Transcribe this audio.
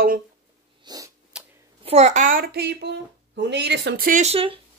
For all the people who needed some tissue,